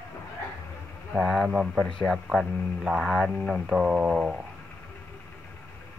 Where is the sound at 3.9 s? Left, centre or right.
Right.